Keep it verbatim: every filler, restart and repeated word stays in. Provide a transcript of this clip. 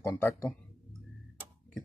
Contacto. Aquí.